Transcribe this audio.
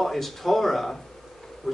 Is Torah.